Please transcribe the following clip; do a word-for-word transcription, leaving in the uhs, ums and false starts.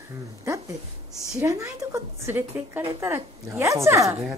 うん。だって知らないとこ連れて行かれたら嫌じゃん。そうですね。